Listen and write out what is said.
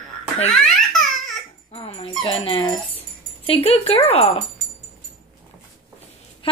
Like, oh my goodness. Say good girl.